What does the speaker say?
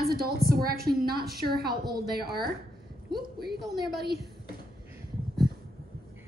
As adults, so we're actually not sure how old they are. Whoop, where are you going there, buddy?